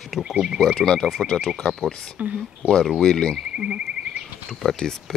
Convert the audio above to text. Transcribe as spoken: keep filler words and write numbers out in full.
Kitu kubwa tunatafuta tu couples who are willing to participate.